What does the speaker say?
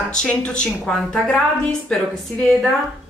A 150 gradi, spero che si veda.